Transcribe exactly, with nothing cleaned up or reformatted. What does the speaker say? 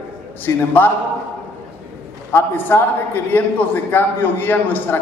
Sin embargo, a pesar de que vientos de cambio guían nuestra